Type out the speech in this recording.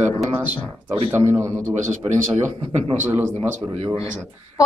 De problemas. Hasta ahorita a mí no tuve esa experiencia yo, no sé los demás, pero yo en esa.